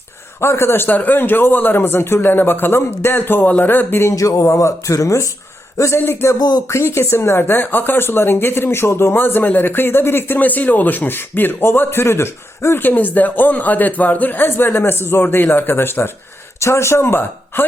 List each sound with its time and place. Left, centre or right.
0.4 s speech: left
4.1 s a sound: left
5.7 s a man's voice: left